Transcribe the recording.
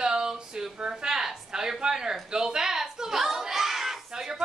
Go super fast. Tell your partner, go fast. Go fast! Tell your